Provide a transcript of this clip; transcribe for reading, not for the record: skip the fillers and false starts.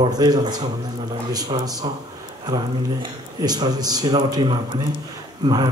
बढ्दै जान्छ भन्ने मलाई विश्वास छ र हामीले यसपालि सिलौटीमा पनि।